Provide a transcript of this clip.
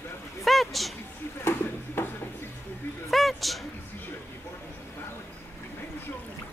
Fetch! Fetch!